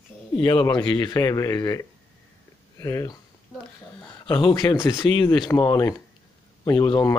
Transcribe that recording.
Yellow blankie is your favourite, is it? Yeah. And who came to see you this morning when you was on